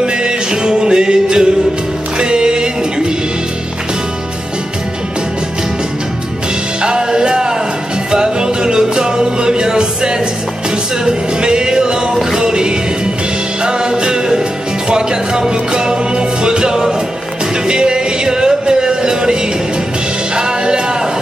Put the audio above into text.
Mes journées, de mes nuits. À la faveur de l'automne revient cette douce mélancolie. 1, 2, 3, 4, un peu comme on fredonne de vieilles mélodies. À la